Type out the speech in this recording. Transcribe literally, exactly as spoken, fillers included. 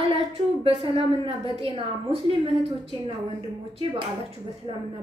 በዓላችሁ በሰላምና በጤና ሙስሊም እህቶቼና ወንድሞቼ በዓላችሁ በሰላምና